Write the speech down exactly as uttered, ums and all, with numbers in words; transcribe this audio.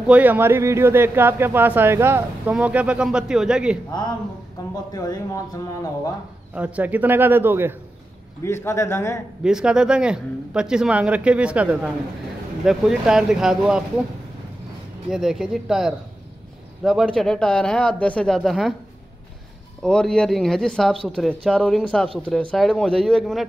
कोई हमारी वीडियो देख के आपके पास आएगा तो मौके पे कम बत्ती हो जाएगी? हाँ, कम बत्ती हो जाएगी, मान सम्मान होगा। अच्छा, कितने का दे दोगे? बीस का दे देंगे। बीस का दे देंगे? पच्चीस मांग रखे, बीस का दे देंगे। देखो जी टायर दिखा दो आपको, ये देखिए जी टायर, रबड़ चढ़े टायर हैं, आधे से ज़्यादा हैं। और ये रिंग है जी साफ़ सुथरे, चारों रिंग साफ़ सुथरे। साइड में हो जाइए एक मिनट।